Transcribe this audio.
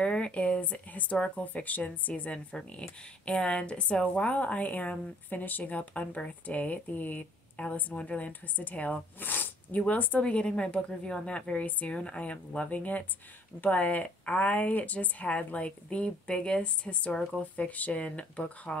Is historical fiction season for me. And so while I am finishing up Unbirthday, the Alice in Wonderland Twisted Tale, you will still be getting my book review on that very soon. I am loving it, but I just had like the biggest historical fiction book haul.